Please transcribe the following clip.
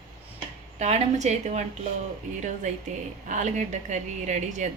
రాణమ్మ చేతి వంటలో ఈరోజు అయితే ఆలుగడ్డ కర్రీ రెడీ చేద్దాం.